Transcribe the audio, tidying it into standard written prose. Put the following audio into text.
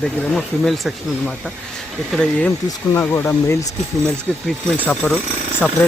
దగ్గరేమో female section అనమాట. ఇక్కడ ఏం తీసుకున్నా కూడా మేల్స్కి ఫిమేల్స్కి ట్రీట్మెంట్ సపరేట్.